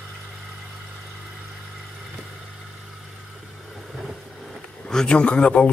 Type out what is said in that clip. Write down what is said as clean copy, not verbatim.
Ждем, когда получится.